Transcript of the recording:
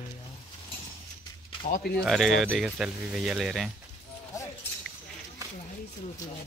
अरे ये देखिए सेल्फी भैया ले रहे हैं।